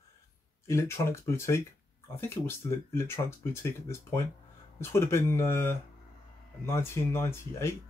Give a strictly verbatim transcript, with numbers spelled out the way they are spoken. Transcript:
Electronics Boutique. I think it was still Electronics Boutique at this point. This would have been uh, nineteen ninety-eight.